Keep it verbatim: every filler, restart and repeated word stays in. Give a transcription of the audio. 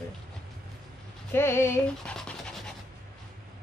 Okay.